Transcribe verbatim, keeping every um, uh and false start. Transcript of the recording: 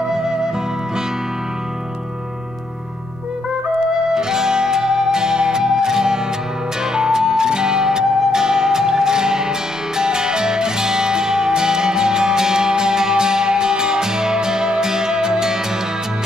(no speech)